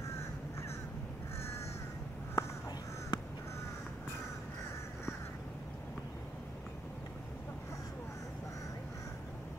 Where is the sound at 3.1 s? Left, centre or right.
Left.